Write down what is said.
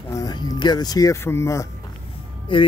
You can get us here from any